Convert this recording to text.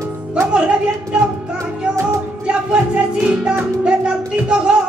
Como revienta un cañón, ya fuercecita de tantito.